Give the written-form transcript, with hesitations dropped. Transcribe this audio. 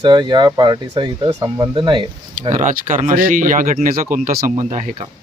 या पार्टीचा इथं संबंध नाही. राजकारणाशी या घटनेचा कोणता संबंध आहे का?